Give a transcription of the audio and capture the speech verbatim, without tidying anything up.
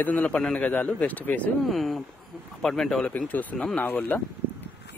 ఐదు వందల పన్నెండు గజాలు west face apartment developing చూస్తున్నాం నాగోల్లో.